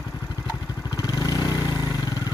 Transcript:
(no speech)